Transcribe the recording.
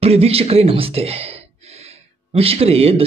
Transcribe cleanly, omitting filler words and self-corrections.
ಪ್ರಿಯ ವೀಕ್ಷಕರೇ ನಮಸ್ತೆ. ವೀಕ್ಷಕರೇ,